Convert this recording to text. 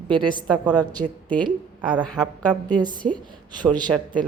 বেরেস্তা করার যে তেল, আর হাফ কাপ দিয়েছি সরিষার তেল।